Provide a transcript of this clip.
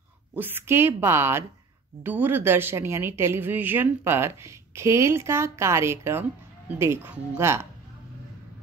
उसके बाद दूरदर्शन यानी टेलीविज़न पर खेल का कार्यक्रम देखूंगा।